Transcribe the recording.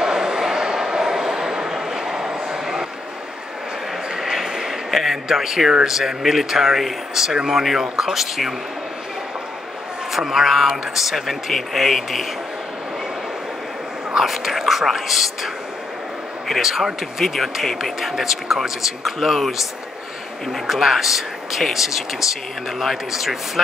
And here's a military ceremonial costume from around 17 AD after Christ. It is hard to videotape it, that's because it's enclosed in a glass case, as you can see, and the light is reflected.